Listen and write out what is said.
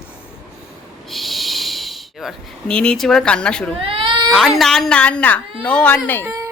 এবার নিয়ে নিয়েছি বলে কান্না শুরু। আর না, আর না, আর না, নো, আর নেই।